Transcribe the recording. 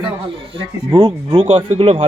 Bru কফিগুলো ভালো।